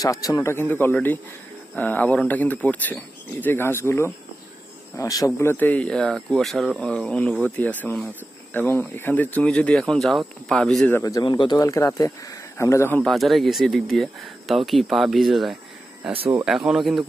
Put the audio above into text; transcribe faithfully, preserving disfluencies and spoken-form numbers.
আচ্ছন্নটা কিন্তু অলরেডি আবরণটা কিন্তু পড়ছে। এই যে ঘাসগুলো সবগুলোতেই কুয়াশার অনুভূতি আছে মনে হচ্ছে। এবং এখান থেকে তুমি যদি এখন যাও পা ভিজে যাবে। যেমন গতকালকে রাতে আমরা যখন বাজারে গেছি এদিক দিয়ে, তাও কি পা ভিজে যায়। সো এখনো কিন্তু।